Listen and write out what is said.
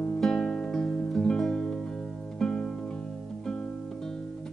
(no speech)